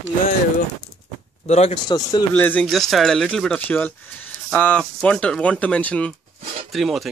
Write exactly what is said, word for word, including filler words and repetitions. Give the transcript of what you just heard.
There you go. The rocket stove still blazing, just add a little bit of fuel. Uh, want to, want to mention three more things.